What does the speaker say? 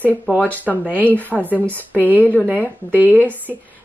Você pode também fazer um espelho, né, desse.